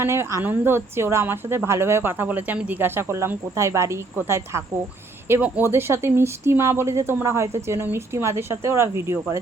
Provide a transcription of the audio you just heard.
মানে আনন্দ হচ্ছে, ওরা আমার সাথে ভালোভাবে কথা বলেছে। আমি জিজ্ঞাসা করলাম কোথায় বাড়ি, কোথায় থাকো, এবং ওদের সাথে মিষ্টি মা বলে যে তোমরা হয়তো চেনো, মিষ্টি মাদের সাথে ওরা ভিডিও করে।